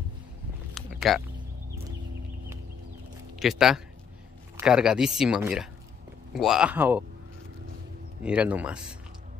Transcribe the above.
Acá. Que está cargadísima, mira. ¡Wow! Mira nomás.